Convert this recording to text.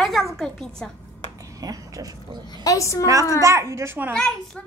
Why does that look like pizza? Yeah, just ASMR. Now after that, you just want to. Guys, let